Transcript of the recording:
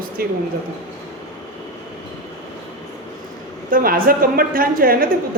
स्थिर होऊन जातो. तर माझं कम्मठ्ठान जे आहे ना, ते.